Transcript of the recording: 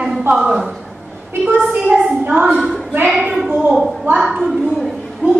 Empowered because she has learned where to go, what to do, whom.